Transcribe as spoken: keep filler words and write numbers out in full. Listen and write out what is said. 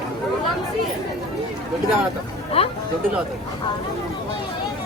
దొడ్డిగా. దొడ్డిలో.